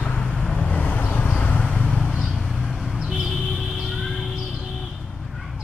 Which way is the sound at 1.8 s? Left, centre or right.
Centre.